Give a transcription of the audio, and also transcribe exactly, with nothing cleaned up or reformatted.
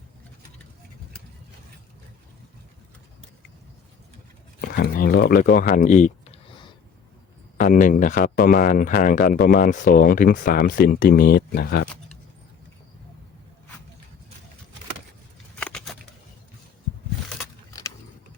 หั่นให้รอบแล้วก็หั่นอีก อันหนึ่งนะครับ ประมาณห่างกันประมาณ สองถึงสามเซนติเมตรนะครับ